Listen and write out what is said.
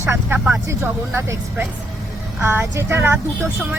7:05 Jagannath express, যেটা রাত 2টোর সময়।